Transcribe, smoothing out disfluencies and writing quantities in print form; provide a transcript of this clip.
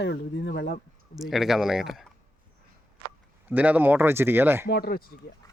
ഉള്ളൂ ഇതിൽ നിന്ന് വെള്ളം എടുക്കാൻ തുടങ്ങിയിട്ട്. ഇതിനകത്ത് മോട്ടോർ വെച്ചിരിക്കുക അല്ലേ? മോട്ടോർ വെച്ചിരിക്കുക.